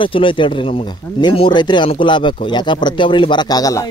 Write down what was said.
ಚಲೋ ಐತೆ ಹೇಳ್ರಿ ನಮ್ಗೆ. ನಿಮ್ಮ ಊರು ರೈತರಿಗೆ ಅನುಕೂಲ ಆಗಬೇಕು, ಯಾಕೆ ಪ್ರತಿಯೊಬ್ರು ಇಲ್ಲಿ ಬರೋಕ್ಕಾಗಲ್ಲ.